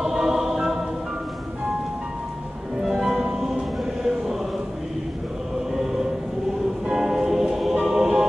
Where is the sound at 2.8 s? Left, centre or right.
Centre.